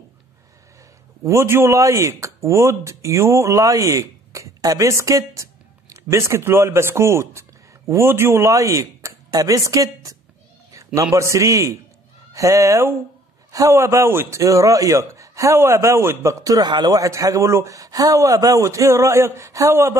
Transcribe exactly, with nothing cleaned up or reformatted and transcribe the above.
Would you like would you like a biscuit؟ Biscuit اللي هو البسكوت. Would you like a biscuit؟ Number three، how how about، إيه رأيك؟ How about، بقترح على واحد حاجة، بقول له how about، إيه رأيك؟ How.